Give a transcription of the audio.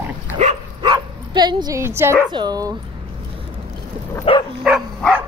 Benji, gentle.